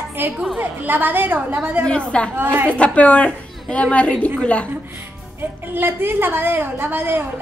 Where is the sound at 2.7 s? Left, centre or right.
Centre.